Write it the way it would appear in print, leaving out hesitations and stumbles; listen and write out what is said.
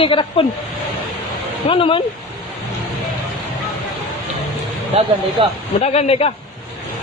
Kadakpon. Nga naman? Dagan di ka. Mudagan di ka.